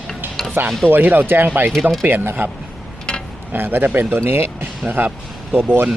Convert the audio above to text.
3ตัวที่เราแจ้งไปที่ต้องเปลี่ยนนะครับ ก็จะเป็นตัวนี้นะครับ ตัวบน